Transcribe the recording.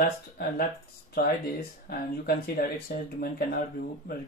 Let's try this, and you can see that it says domain cannot be